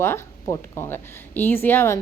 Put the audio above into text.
போட்டுக்கோங்க. ஈஸியாக வந்து.